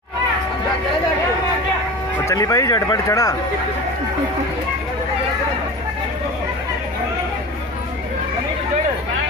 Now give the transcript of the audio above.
चली भाई झटपट चढ़ा।